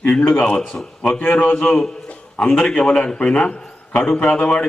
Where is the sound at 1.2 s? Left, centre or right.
Left.